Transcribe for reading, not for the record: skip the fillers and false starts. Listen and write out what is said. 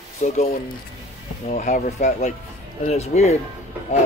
Still going, you know, however fat, like, and it's weird.